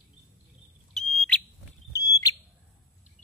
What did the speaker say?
(no speech)